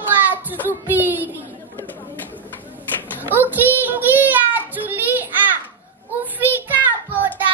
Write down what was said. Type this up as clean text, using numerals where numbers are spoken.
Tusubiri. Ukiingia tulia, ufikapo.